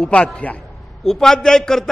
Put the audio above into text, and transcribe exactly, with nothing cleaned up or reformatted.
ઉપાધ્યાય. ઉપાધ્યાય કરતા.